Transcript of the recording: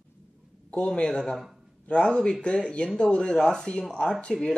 கோமேதகம். ராகுவிற்கு எந்த ஒரு ராசியும் ஆட்சி வீடாக.